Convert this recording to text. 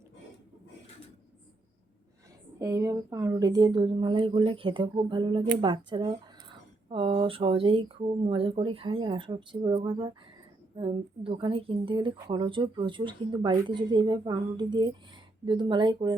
এইভাবে পাউরুটি দিয়ে দুধ মালাই করলে খেতে খুব ভালো লাগে, বাচ্চারা সহজেই খুব মজা করে খায়। আর সবচেয়ে বড়ো কথা, দোকানে কিনতে গেলে খরচও প্রচুর, কিন্তু বাড়িতে যদি এইভাবে পাউরুটি দিয়ে দুধ মালাই করে।